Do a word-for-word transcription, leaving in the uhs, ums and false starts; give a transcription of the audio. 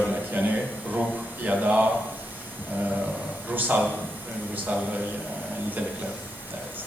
Örnek, yani ruh ya da e, ruhsal, ruhsal e, nitelikler. Evet.